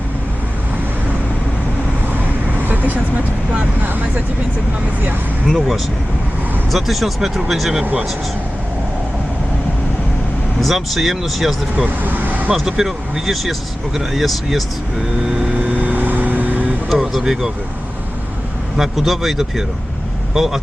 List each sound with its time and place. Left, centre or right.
2.6 s vehicle: right
3.8 s vehicle: right
5.5 s speech: centre
10.6 s speech: centre
11.9 s speech: right
12.7 s speech: centre
15.5 s vehicle: right
16.9 s a sound: centre
18.8 s speech: centre